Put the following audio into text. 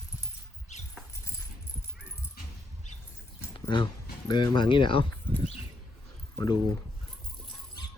เอาเดินมาอย่างนี้แหละเอา มาดู